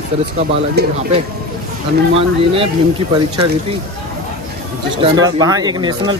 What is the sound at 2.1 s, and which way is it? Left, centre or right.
Speech, centre.